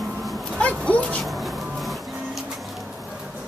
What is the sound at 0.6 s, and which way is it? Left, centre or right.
Dog, centre.